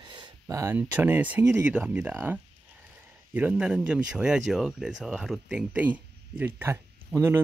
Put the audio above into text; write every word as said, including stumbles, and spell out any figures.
만천의 생일이기도 합니다. 이런 날은 좀 쉬어야죠. 그래서 하루 땡땡이 일탈. 오늘은.